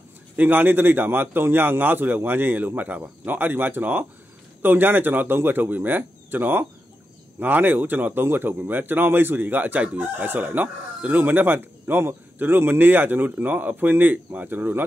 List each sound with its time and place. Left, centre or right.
0.4 s speech: right